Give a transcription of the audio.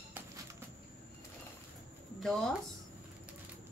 2.